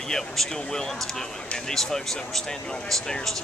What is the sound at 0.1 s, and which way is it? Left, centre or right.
Speech, centre.